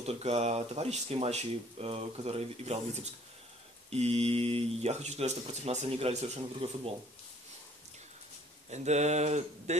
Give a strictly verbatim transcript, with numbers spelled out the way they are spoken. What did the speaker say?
Только товарищеские матчи, э, которые играл Витебск. И я хочу сказать, что против нас они играли совершенно другой футбол. And uh, they.